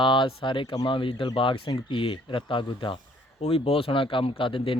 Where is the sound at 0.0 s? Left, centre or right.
Left.